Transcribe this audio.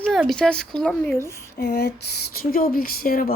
Bir tanesi kullanmıyoruz. Evet. Çünkü o bilgisayara bağlı.